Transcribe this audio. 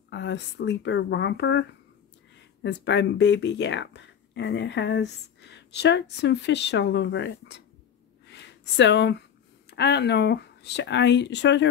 Sleeper Romper. It's by BabyGap, and it has sharks and fish all over it. So, I don't know. I showed her.